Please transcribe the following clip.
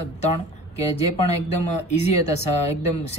ત્રણ કે જે પણ એકદમ ઇઝી હતા, એકદમ.